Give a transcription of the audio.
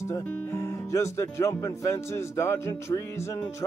Just a jumping fences, dodging trees, and